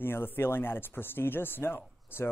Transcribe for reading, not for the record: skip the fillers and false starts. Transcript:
The feeling that it's prestigious? No.